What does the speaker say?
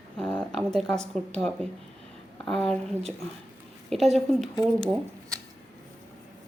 আমাদের কাজ করতে হবে। আর এটা যখন ধরবো।